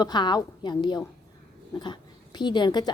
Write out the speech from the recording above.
มะพร้าวอย่างเดียว นะคะ พี่เดือนก็จะ